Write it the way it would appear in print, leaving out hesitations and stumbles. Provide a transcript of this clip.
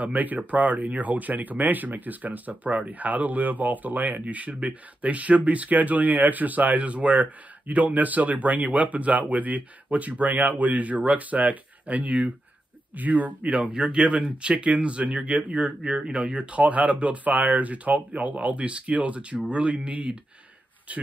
Make it a priority, and your whole chain of command should make this kind of stuff priority. How to live off the land. They should be scheduling exercises where you don't necessarily bring your weapons out with you. What you bring out with you is your rucksack, and you're given chickens, and you're taught how to build fires. You're taught all these skills that you really need.